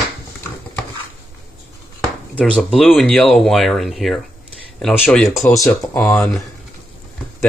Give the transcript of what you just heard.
There's a blue and yellow wire in here, and I'll show you a close-up on